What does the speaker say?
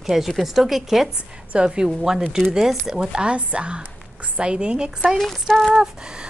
Because you can still get kits. So if you want to do this with us, exciting, exciting stuff.